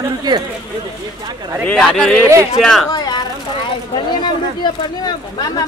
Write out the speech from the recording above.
अरे अरे पीछे।